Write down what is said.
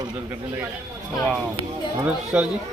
Wow. Sir ji.